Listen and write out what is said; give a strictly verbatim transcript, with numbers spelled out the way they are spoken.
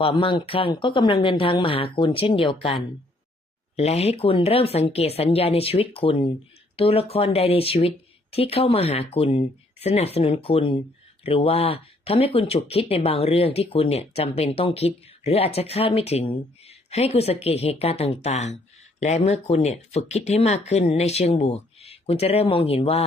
ความมั่งคั่งก็กำลังเดินทางมาหาคุณเช่นเดียวกัน และให้คุณเริ่มสังเกตสัญญาณในชีวิตคุณ ตัวละครใดในชีวิตที่เข้ามาหาคุณ สนับสนุนคุณ หรือว่าทำให้คุณฉุกคิดในบางเรื่องที่คุณเนี่ยจำเป็นต้องคิด หรืออาจจะคาดไม่ถึง ให้คุณสังเกตเหตุการณ์ต่างๆ และเมื่อคุณเนี่ยฝึกคิดให้มากขึ้นในเชิงบวก คุณจะเริ่มมองเห็นว่า